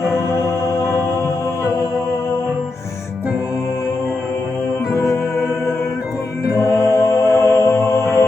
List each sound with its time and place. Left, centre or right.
4.9 s music: left
6.6 s music: left